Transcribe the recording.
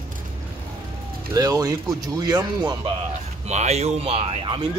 Leo niko juu ya mwamba. My oh my, I'm in the